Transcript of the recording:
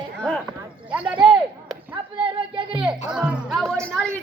ஏண்டா டேய், 40,000 ரூபாய் கேக்குறியே? நான் ஒரு நாளைக்கு.